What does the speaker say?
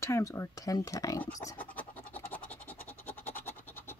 Times or 10 times.